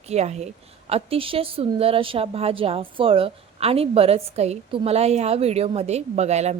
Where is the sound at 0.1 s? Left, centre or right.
Right.